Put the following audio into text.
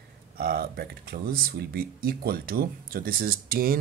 bracket close, will be equal to, so this is 10